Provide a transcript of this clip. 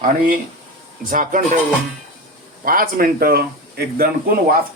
आणि झाकण ठेवून 5 मिनटं एक दणकून वाफ.